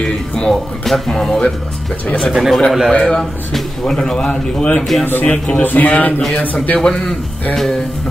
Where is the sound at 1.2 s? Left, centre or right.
Centre.